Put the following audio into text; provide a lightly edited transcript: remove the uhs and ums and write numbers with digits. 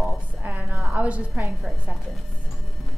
And I was just praying for acceptance.